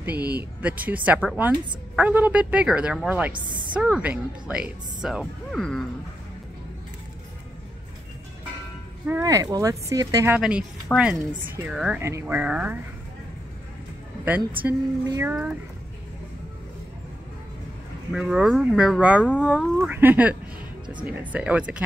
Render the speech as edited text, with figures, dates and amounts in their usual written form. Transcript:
The two separate ones are a little bit bigger. They're more like serving plates. So, All right, well, let's see if they have any friends here anywhere. Benton Mirror? Mirror, mirror. Doesn't even say. Oh, it's a